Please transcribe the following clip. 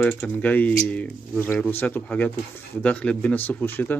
كان جاي بفيروساته بحاجاته في دخلت بين الصيف والشتاء.